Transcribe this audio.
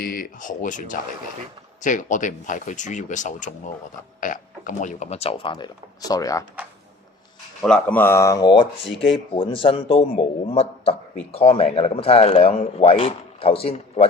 好嘅選擇嚟嘅。即係我哋唔係佢主要嘅受眾咯，我覺得。哎呀，咁我要咁樣就翻嚟啦，sorry 啊。好啦，咁啊，我自己本身都冇乜特別 comment 㗎啦。咁睇下兩位頭先或。